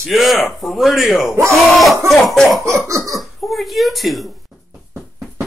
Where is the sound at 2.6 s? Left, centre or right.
Right.